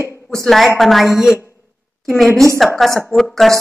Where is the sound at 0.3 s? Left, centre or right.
Centre.